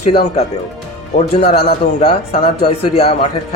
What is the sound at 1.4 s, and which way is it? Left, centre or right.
A man's voice, left.